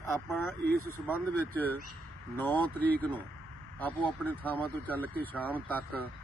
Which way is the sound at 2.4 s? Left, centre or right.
Centre.